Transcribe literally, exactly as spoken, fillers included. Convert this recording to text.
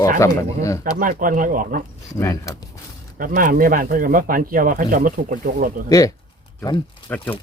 ออกซ้ำบัดนี้เออ กลับมาก่อนหวยออกเนาะ แม่นครับ กลับมาเมียบ้านเพิ่นก็มาฝันเกี่ยวว่าเขาจะมาถูกกระจกรถตัว เด้ฝัน กระจก